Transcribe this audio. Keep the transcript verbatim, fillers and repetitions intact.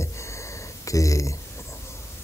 Che.